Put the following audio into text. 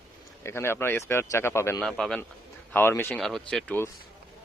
এখানে আপনার স্পেয়ার চাকা পাবেন না, পাবেন হাওয়ার মেশিন আর হচ্ছে টুলস।